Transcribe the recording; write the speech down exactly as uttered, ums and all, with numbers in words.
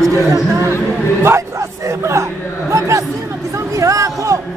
Vai pra cima! Vai pra cima, que Zambiaco!